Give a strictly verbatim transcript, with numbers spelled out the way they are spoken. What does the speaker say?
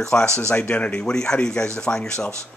Your class's identity? What do you, how do you guys define yourselves?